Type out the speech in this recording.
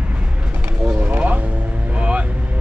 Ó, bora.